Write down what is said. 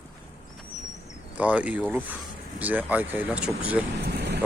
Daha iyi olup bize Ayka'yla çok güzel.